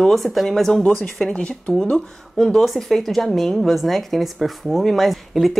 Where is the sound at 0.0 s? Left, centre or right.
Centre.